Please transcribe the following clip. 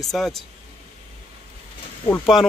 وال panneau.